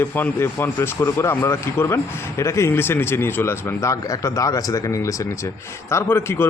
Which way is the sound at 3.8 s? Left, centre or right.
Left.